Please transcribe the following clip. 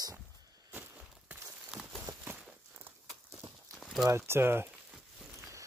But